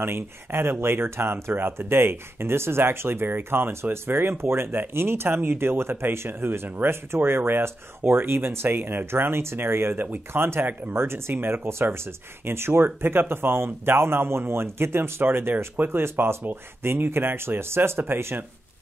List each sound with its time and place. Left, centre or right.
0.0 s speech: right